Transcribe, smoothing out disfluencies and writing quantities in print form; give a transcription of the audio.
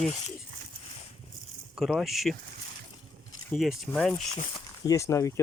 Є кращі, є менші, є навіть.